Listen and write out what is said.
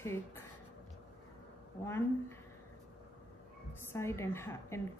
Take one side and